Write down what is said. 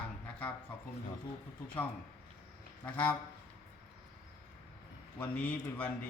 นะครับ ขอบคุณ YouTube ทุกๆช่อง นะครับ วันนี้เป็นวันดี